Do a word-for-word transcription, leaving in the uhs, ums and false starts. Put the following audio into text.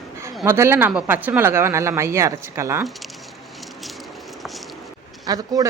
முதல்ல நம்ம பச்சை மிளகாவை நல்லா மைய அரைச்சிக்கலாம். அது கூட.